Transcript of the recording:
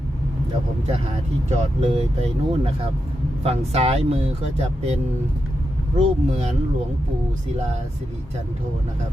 เดี๋ยวผมจะหาที่จอดเลยไปนู่นนะครับ ฝั่งซ้ายมือก็จะเป็น รูปเหมือนหลวงปู่ศิลาสิริจันโทนะครับ